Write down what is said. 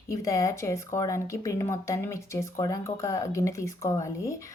ఇవి తయారు చేసుకోవడానికి పిండి మొత్తాన్ని మిక్స్ చేసుకోవడానికి ఒక గిన్నె తీసుకోవాలి.